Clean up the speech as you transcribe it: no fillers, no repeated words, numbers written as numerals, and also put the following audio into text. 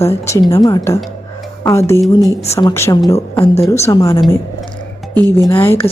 చిన్న మాట. ఆ దేవుని సమక్షంలో అందరూ సమానమే. ఈ వినాయక.